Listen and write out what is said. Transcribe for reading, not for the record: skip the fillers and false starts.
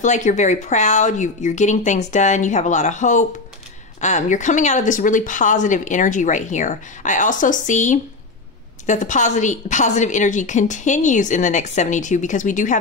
Feel like you're very proud. You're getting things done. You have a lot of hope. You're coming out of this really positive energy right here. I also see that the positive energy continues in the next 72 because we do have